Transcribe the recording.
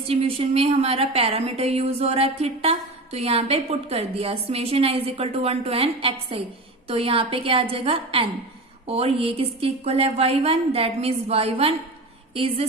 Distribution में हमारा parameter use हो रहा है थीटा, तो यहाँ पे पुट कर दिया summation I is equal to 1 to n xi, तो यहाँ पे क्या आ जाएगा n, और ये किसके इक्वल है y1, that means y1 is।